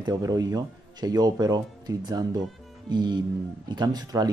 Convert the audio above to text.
Opero io, cioè io opero utilizzando i cambi strutturali.